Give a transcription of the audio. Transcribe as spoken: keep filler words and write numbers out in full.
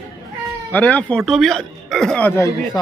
अरे यार फोटो भी आ, आ जाएगी।